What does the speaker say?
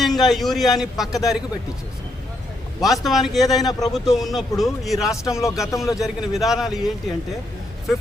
యూరియాని పక్కదారికి పట్టించేసింది. వాస్తవానికి ఏదైనా ప్రభుత్వం ఉన్నప్పుడు ఈ రాష్ట్రంలో గతంలో జరిగిన విధానాలు ఏంటి అంటే